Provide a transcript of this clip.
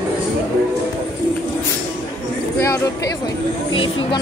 We are at Paisley. If you want.